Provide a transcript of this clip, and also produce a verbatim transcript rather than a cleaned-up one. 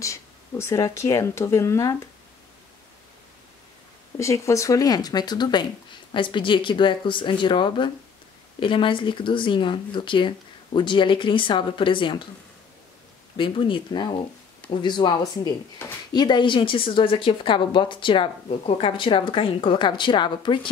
Ou será que é? Não tô vendo nada. Eu achei que fosse esfoliante, mas tudo bem. Mas pedi aqui do Ekos Andiroba. Ele é mais líquidozinho, ó, do que o de Alecrim Salva, por exemplo. Bem bonito, né? O, o visual, assim, dele. E daí, gente, esses dois aqui eu ficava, bota, tirava, eu colocava e tirava do carrinho, colocava e tirava. Por quê?